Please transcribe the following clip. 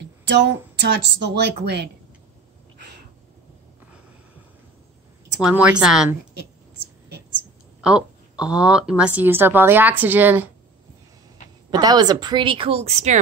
Don't touch the liquid. It's One more time. Oh, you must have used up all the oxygen. But that was a pretty cool experiment.